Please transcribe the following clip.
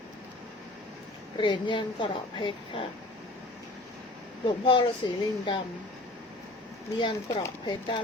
เหรียญยันเกราะเพชรค่ะ หลวงพ่อฤาษีลิงดำ มียันเกราะเพชรด้าน